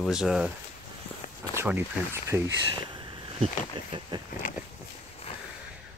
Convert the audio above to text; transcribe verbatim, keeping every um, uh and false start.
Was a, a twenty pence piece.